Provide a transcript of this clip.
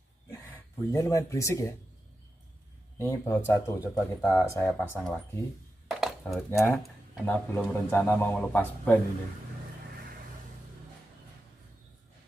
Bunyinya lumayan berisik ya. Ini baut satu, coba saya pasang lagi bautnya karena belum rencana mau melepas ban ini.